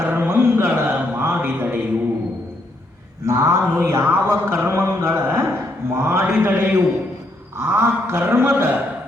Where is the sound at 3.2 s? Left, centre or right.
Right.